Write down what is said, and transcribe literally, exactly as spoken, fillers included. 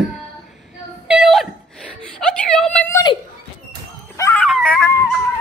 You know what? I'll give you all my money.